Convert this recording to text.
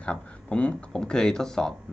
ครับผมเคยทดสอบ